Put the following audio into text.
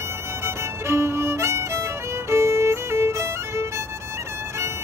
(no speech)